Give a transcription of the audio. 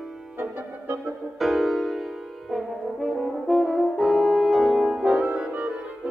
(no speech)